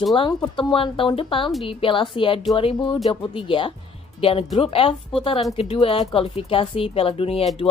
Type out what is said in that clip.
Jelang pertemuan tahun depan di Piala Asia 2023 dan Grup F putaran kedua kualifikasi Piala Dunia.